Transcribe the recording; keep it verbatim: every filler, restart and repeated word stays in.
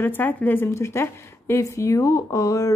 ثلاث ساعات لازم ترتاح. If you are.